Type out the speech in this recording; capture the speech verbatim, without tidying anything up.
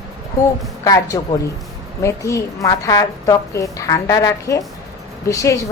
খুব কার্যকরী। মেথি মাথার ত্বককে ঠান্ডা রাখে বিশেষ।